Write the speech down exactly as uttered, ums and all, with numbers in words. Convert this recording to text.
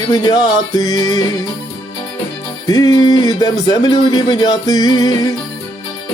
Рівняти, підем землю рівняти.